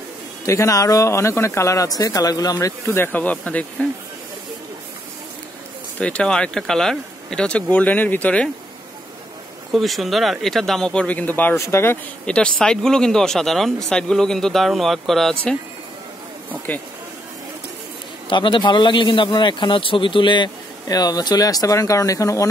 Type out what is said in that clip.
তো এখানে আরো অনেক অনেক কালার আছে, কালারগুলো আমরা একটু দেখাবো আপনাদেরকে। তো এটাও আরেকটা কালার, এটা হচ্ছে গোল্ডেনের ভিতরে, খুবই সুন্দর। আর এটার দামও পড়বে কিন্তু 1200 টাকা। এটার সাইডগুলো কিন্তু অসাধারণ, সাইডগুলো কিন্তু দারুণ ওয়ার্ক করা আছে। ওকে, তো আপনাদের ভালো লাগলে কিন্তু আপনারা একখানা ছবি তুলে চলে আসতে পারেন, কারণ এখানে অনেক।